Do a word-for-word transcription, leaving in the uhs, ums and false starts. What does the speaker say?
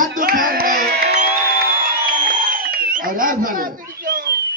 அவர் யார் ஃபேனு?